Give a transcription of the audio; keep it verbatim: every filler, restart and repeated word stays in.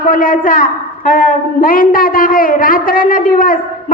अकोल्याचा नयनदादा आहे, रात्र न दिवस.